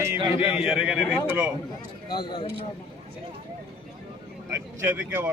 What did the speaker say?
విని ఎరగని రీతిలో అత్యధిక.